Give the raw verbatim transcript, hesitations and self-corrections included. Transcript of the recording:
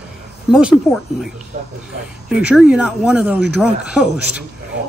Most importantly, make sure you're not one of those drunk hosts.